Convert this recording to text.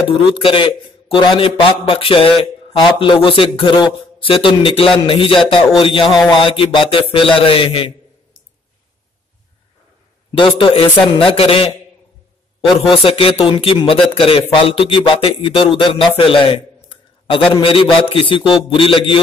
दुरूद करे, कुरान पाक बख्शा है। आप लोगों से घरों से तो निकला नहीं जाता और यहाँ वहाँ की बातें फैला रहे हैं। दोस्तों ऐसा न करें और हो सके तो उनकी मदद करें, फालतू की बातें इधर उधर न फैलाएं। अगर मेरी बात किसी को बुरी लगी हो।